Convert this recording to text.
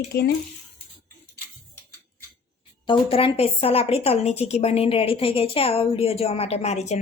ચીકીને. તો ઉત્તરાયણ સ્પેશિયલ આપણી તલની ચીકી બનીને રેડી થઈ ગઈ છે. આવા વિડીયો જોવા માટે મારી ચેનલ.